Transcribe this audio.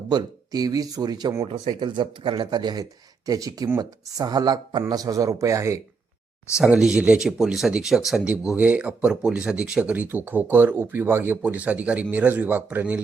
तब्बल 23 चोरीच्या मोटरसायकल जप्त करण्यात आली आहेत. त्याची किंमत 6,50,000 रुपये आहे. सांगली जिल्ह्याचे पोलीस अधीक्षक संदीप घुगे, अप्पर पोलीस अधीक्षक रितू खोकर, उपविभागीय पोलीस अधिकारी मिरज विभाग प्रणील.